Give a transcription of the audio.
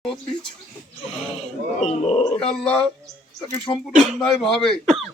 দিয়েছে। আল্লাহ, তাকে সম্পূর্ণ অন্যায় ভাবে।